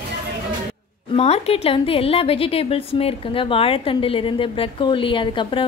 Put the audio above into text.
மார்க்கெட்டில் வந்து எல்லா வெஜிடேபிள்ஸுமே இருக்குங்க. வாழைத்தண்டுலேருந்து ப்ரக்கோலி, அதுக்கப்புறம்